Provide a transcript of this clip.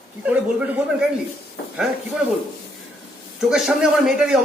কি করে বলবো একটু বলবেন কাইন্ডলি? হ্যাঁ, কি করে বলবো? চোখের সামনে আমার মেয়েটারই।